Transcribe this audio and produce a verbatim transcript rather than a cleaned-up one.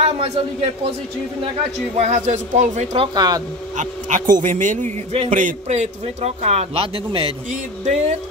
Ah, mas eu liguei positivo e negativo, mas às vezes o polo vem trocado. A, a cor vermelho e preto. vermelho E preto vem trocado. Lá dentro do médio. E dentro.